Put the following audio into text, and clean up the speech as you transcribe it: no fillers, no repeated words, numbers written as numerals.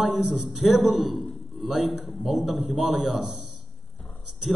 Is stable like mountain Himalayas.